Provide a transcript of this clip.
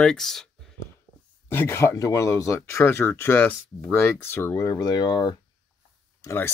Breaks. I got into one of those like treasure chest breaks or whatever they are, and I